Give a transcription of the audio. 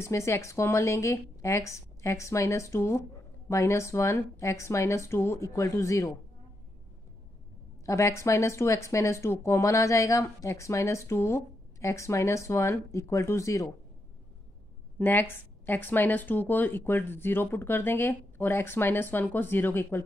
इसमें से x common लेंगे, x, x minus 2 minus 1 x minus 2 equal to 0। अब x minus 2 x minus 2 common आ जाएगा, x minus 2 x minus 1 equal to 0। Next x minus 2 को equal 0 put कर देंगे और x minus 1 को 0 के इक्वल।